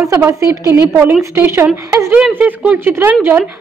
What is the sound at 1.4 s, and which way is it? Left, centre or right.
Speech, right.